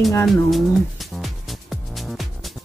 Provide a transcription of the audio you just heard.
Ano.